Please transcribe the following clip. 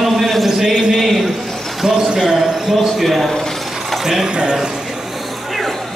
Minute, this A main 12 scale handcar.